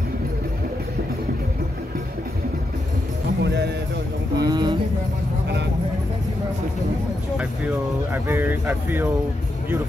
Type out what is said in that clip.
I feel beautiful.